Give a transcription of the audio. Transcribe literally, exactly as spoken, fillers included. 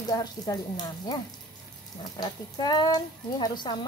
Juga harus dikali enam ya. Nah, perhatikan ini harus sama.